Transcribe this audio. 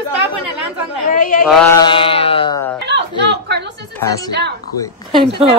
Stop when it lands on there. Yeah. Carlos, no, Carlos isn't sitting down. Quick. I know.